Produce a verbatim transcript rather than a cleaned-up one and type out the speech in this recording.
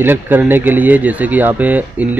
Select करने के लिए, जैसे कि यहाँ पे।